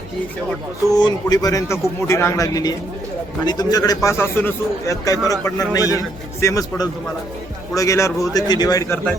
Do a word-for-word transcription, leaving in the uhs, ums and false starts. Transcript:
शेवटपासून पुढेपर्यंत खूप मोठी रांग लागलेली आहे आणि तुमच्याकडे पास असू नसू यात काही फरक पडणार नाहीये, सेमच पडेल तुम्हाला. पुढे गेल्यावर बहुतेक ते डिवाइड करतायत.